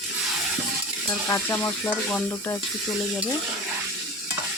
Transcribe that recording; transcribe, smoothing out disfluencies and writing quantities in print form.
তার কাঁচা মশলার গন্ধটা একটু চলে যাবে।